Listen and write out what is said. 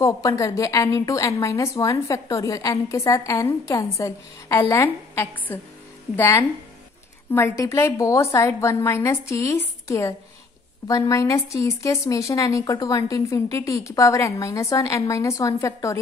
Open कर दिया, n into n minus 1 factorial, n के साथ n cancel, ln x। Then multiply both side 1 minus t square, 1 minus t square summation n equal to 1 to infinity t की power n minus 1, n minus 1 factorial।